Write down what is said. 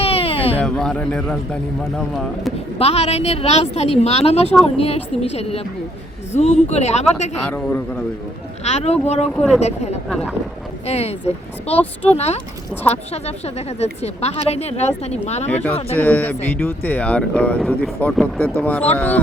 এটা বাহরাইনের রাজধানী মানামা। বাহরাইনের রাজধানী মানামা শহর নিয়ে আসছে মিশারির আব্বু। জুম করে আবার দেখেন, আরো বড় করা যাইব। আরো বড় করে দেখেন আপনারা। এই যে স্পষ্ট না, ঝাপসা ঝাপসা দেখা যাচ্ছে বাহরাইনের রাজধানী মানামা শহর এটা হচ্ছে দেখা যাচ্ছে। ভিডিওতে, আর যদি ফটোতে তোমার ফটো।